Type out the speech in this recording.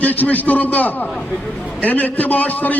Geçmiş durumda. Emekli maaşları.